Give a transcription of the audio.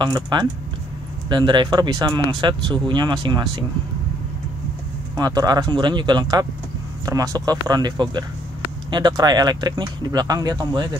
Depan, dan driver bisa mengset suhunya masing-masing. Mengatur arah semburannya juga lengkap, termasuk ke front defogger. Ini ada kerai elektrik nih di belakang, dia tombolnya dari